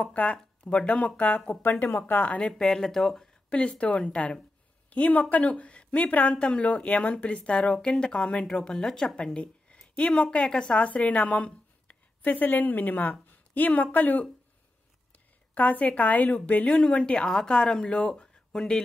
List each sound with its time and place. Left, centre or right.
0.1 s speech: left
1.6 s speech: left
2.5 s speech: centre
3.4 s speech: left
10.4 s speech: centre
11.1 s a woman's voice: left
13.3 s a sound: left
13.9 s speech: left
15.1 s a sound: left
16.0 s speech: left
16.8 s speech: left
17.8 s speech: left
18.2 s a sound: centre